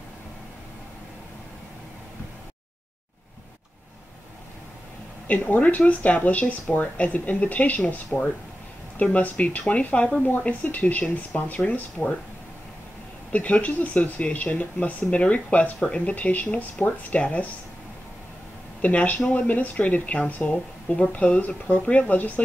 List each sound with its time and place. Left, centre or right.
5.3 s speech: left
10.2 s speech: left
13.3 s speech: left
18.8 s speech: left